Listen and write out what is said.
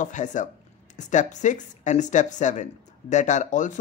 Of HACCP, step 6 and step 7, that are also